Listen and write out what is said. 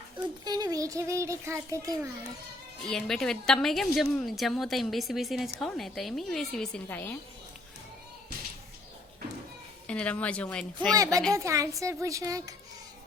એને બેઠે બેઠે ખાતે કેમ આવે? એને બેઠે બેઠે તમે કેમ જમો તો એમ બેસી બેસીને જ ખાઓ ને, તો એમ બેસી બેસીને ખાય. હે, એને રમવા જવું એની હું એ ફ્રેન્ડ. બધાથી આન્સર પૂછવા.